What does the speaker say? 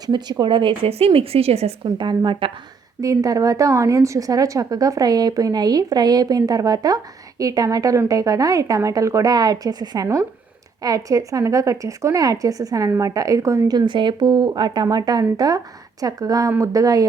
పచ్చిమిర్చి కూడా వేసేసి మిక్సీ చేసేసుకుంటాను అనమాట. దీని తర్వాత ఆనియన్స్ చూసారా చక్కగా ఫ్రై అయిపోయినాయి. ఫ్రై అయిపోయిన తర్వాత ఈ టమాటాలు ఉంటాయి కదా, ఈ టమాటాలు కూడా యాడ్ చేసేసాను. యాడ్ చేసి సన్నగా కట్ చేసుకొని యాడ్ చేసేసాను అనమాట. ఇది కొంచెం సేపు ఆ టమాటా అంతా చక్కగా ముద్దగా అయ్యే.